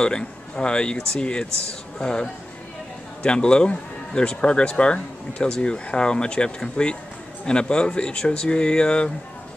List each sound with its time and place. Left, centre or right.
0.0 s speech: centre